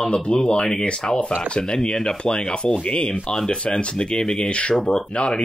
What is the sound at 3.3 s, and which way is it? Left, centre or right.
Speech, centre.